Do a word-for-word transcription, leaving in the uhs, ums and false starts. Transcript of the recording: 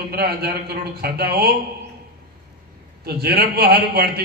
पंद्रह हजार करोड़ खादा हो तो जेरब हारू भारती।